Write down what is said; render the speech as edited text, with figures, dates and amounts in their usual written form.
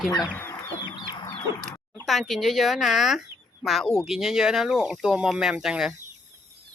กินไป น้ำตาลกินเยอะๆนะ หมาอู่กินเยอะๆนะลูก ตัวมอมแมมจังเลย